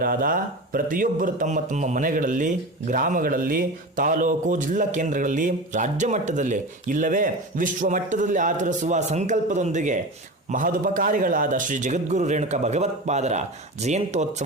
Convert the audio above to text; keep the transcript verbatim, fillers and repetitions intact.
ರಾದ ಪ್ರತಿಯೊಬ್ಬರು ತಮ್ಮ ತಮ್ಮ ಮನೆಗಳಲ್ಲಿ, ಗ್ರಾಮಗಳಲ್ಲಿ, ತಾಲೂಕು, ಜಿಲ್ಲಾ ಕೇಂದ್ರಗಳಲ್ಲಿ, ರಾಜ್ಯ ಮಟ್ಟದಲ್ಲಿ ಇಲ್ಲವೇ ವಿಶ್ವ ಮಟ್ಟದಲ್ಲಿ ಆಚರಿಸುವ ಸಂಕಲ್ಪದೊಂದಿಗೆ ಮಹದುಪಕಾರಿಗಳಾದ ಶ್ರೀ ಜಗದ್ಗುರು ರೇಣುಕ ಭಗವತ್ಪಾದರ ಜಯಂತ್ಯೋತ್ಸವ.